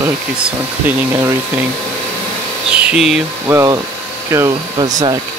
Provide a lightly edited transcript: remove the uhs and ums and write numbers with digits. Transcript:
Focus on cleaning everything. She will go berserk.